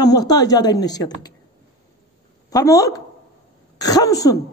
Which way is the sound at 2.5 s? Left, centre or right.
Centre.